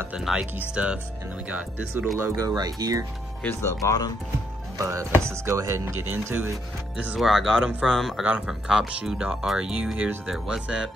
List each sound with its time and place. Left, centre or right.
0.3 s speech: centre
0.8 s speech: centre
2.1 s speech: right
2.5 s speech: right
3.6 s speech: left
4.7 s speech: right
6.2 s speech: right
7.2 s speech: centre
10.3 s speech: centre